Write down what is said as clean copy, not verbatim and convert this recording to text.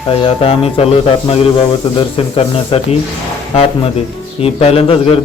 आहे. आता आम्ही चाललो आहोत आत्मगिरी बाबाचं दर्शन करण्यासाठी आतमध्ये. ही पहिल्यांदाच गर्दी.